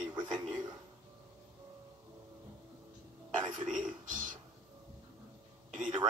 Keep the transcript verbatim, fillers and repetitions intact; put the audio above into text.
Within you? And if it is, you need to